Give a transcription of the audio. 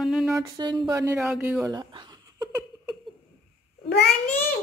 Bunny not saying, Bunny ରାଗିଗଲା। Bunny.